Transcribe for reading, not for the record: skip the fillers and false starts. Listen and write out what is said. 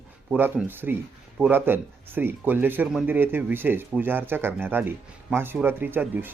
पुरातन श्री कोल्हेश्वर मंदिर येथे विशेष पूजाअर्चा करण्यात आली. महाशिवरात्रीच्या दिवशी.